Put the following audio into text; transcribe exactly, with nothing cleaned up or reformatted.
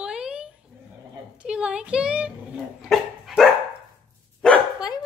Do you like it? Play